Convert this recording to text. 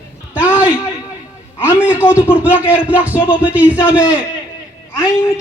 তাই আমি কোতুলপুর ব্লকের ব্লক সভাপতি হিসাবে আইন।